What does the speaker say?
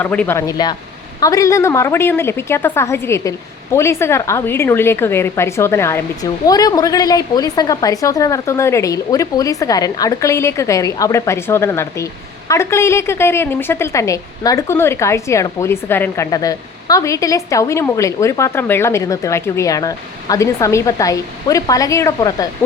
മറുപടി പറഞ്ഞില്ല. അവരിൽ നിന്ന് മറുപടിയൊന്നും ലഭിക്കാത്ത സാഹചര്യത്തിൽ പോലീസുകാർ ആ വീടിനുള്ളിലേക്ക് കയറി പരിശോധന ആരംഭിച്ചു. ഓരോ മുറികളിലായി പോലീസ് സംഘം പരിശോധന നടത്തുന്നതിനിടയിൽ ഒരു പോലീസുകാരൻ അടുക്കളയിലേക്ക് കയറി അവിടെ പരിശോധന നടത്തി. അടുക്കളയിലേക്ക് കയറിയ നിമിഷത്തിൽ തന്നെ നടുക്കുന്ന ഒരു കാഴ്ചയാണ് പോലീസുകാരൻ കണ്ടത്. ആ വീട്ടിലെ സ്റ്റൗവിന് മുകളിൽ ഒരു പാത്രം വെള്ളമിരുന്ന് തിളയ്ക്കുകയാണ്. അതിനു സമീപത്തായി ഒരു പലകയുടെ പുറത്ത്